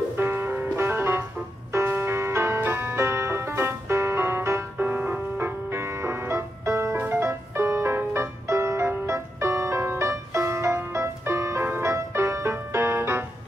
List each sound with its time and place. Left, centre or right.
0.2 s music: right
4.7 s music: right
5.7 s music: right